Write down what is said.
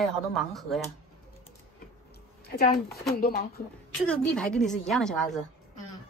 有好多盲盒呀。他家有很多盲盒。这个立牌跟你是一样的，小辣子。嗯。